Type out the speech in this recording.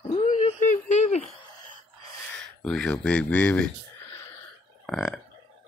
Who's your big baby? Who's your big baby? Alright.